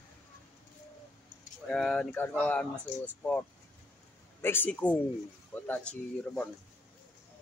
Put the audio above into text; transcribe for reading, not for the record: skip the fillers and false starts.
Ya, ini kawan-kawan masuk sport Meksiko, Kota Cirebon.